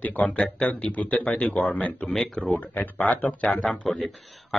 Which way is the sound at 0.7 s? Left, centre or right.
Left.